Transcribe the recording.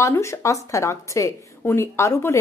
মানুষ আস্থা রাখছে। উনি আরো বলেন।